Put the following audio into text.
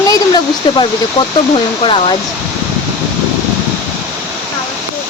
তোমরা বুঝতে পারবে যে কত ভয়ঙ্কর আওয়াজ।